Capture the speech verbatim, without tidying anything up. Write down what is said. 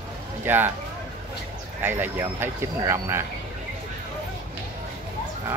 Thấy chưa? Đây là dòm thấy chín rồng nè. Đó.